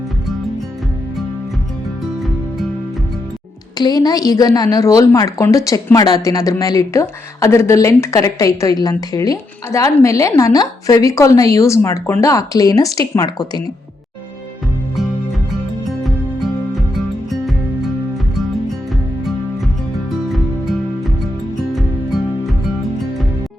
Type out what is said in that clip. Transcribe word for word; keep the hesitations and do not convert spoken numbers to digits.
ಕ್ಲೇನ ಈಗ ನಾನು ರೋಲ್ ಮಾಡಿಕೊಂಡು ಚೆಕ್ ಮಾಡತ್ತೀನಿ ಅದ್ರ ಮೇಲಿಟ್ಟು, ಅದ್ರದ್ದು ಲೆಂತ್ ಕರೆಕ್ಟ್ ಐತೋ ಇಲ್ಲ ಅಂತ ಹೇಳಿ. ಅದಾದಮೇಲೆ ನಾನು ಫೆವಿಕಾಲ್ನ ಯೂಸ್ ಮಾಡಿಕೊಂಡು ಆ ಕ್ಲೇನ ಸ್ಟಿಕ್ ಮಾಡ್ಕೋತೀನಿ.